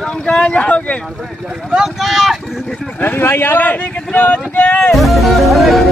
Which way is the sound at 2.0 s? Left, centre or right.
Centre.